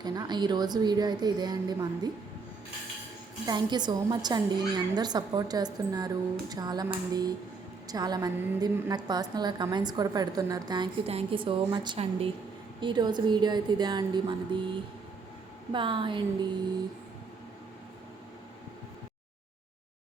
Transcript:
ఓకేనా? ఈరోజు వీడియో అయితే ఇదే అండి మనది. Thank you so much అండి. మీ అందరు సపోర్ట్ చేస్తున్నారు. చాలామంది నాకు పర్సనల్గా కమెంట్స్ కూడా పెడుతున్నారు. Thank you so much అండి. ఈరోజు వీడియో అయితే ఇదే అండి మనది. బాయ్ అండి.